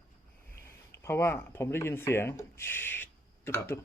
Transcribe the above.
เพราะว่าผมได้ยินเสียง ตุบตุบ